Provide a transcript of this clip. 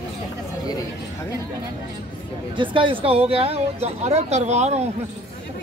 जिसका इसका हो गया है वो, अरे करवा रहा हूँ।